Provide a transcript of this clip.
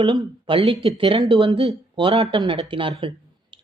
பள்ளிக்கு திரண்டு வந்து போராட்டம் நடத்தினார்கள்.